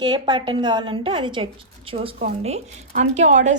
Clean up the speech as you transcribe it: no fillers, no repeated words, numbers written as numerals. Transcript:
ఏ pattern కావాలంటే అది check చూసుకోండి. అందుకే ఆర్డర్స్.